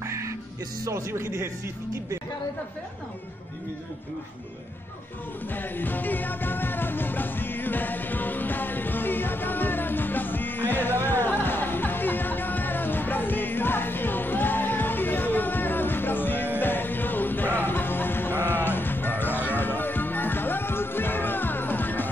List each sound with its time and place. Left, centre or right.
0.0 s music: right
0.8 s speech: right
5.5 s music: left